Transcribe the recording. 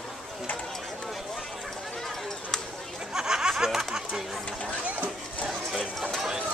Sassy.